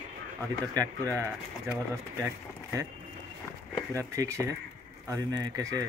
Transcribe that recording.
अभी तो पैक पूरा ज़बरदस्त पैक है, पूरा फिक्स है। अभी मैं कैसे।